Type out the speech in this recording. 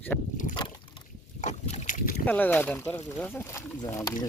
খেলা যা দেন করার কিছু আছে? যা দিয়ে।